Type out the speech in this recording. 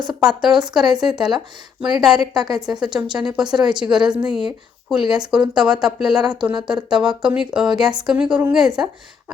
असं पातळच करायचं आहे त्याला, म्हणजे डायरेक्ट टाकायचं आहे, असं चमच्याने पसरवायची गरज नाही आहे. फुल गॅस करून तवा तापलेला राहतो ना, तर तवा कमी गॅस कमी करून घ्यायचा.